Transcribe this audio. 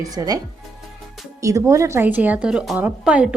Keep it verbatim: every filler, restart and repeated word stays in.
ഒഴിച്ചത്. ഇതുപോലെ ട്രൈ ചെയ്യാത്തവർ ഉറപ്പായിട്ടും.